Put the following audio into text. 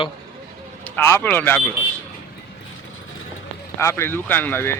આપણો ડાગલો છે. આપણી દુકાનમાં.